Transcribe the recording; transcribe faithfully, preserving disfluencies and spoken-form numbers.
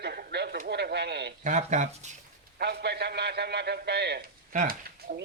เดี๋ยวจะพูดให้ฟัง ครับครับ ทำไปทำมาทำมาทำไป อ่า